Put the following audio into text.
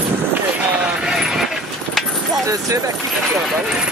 Sir, back kick.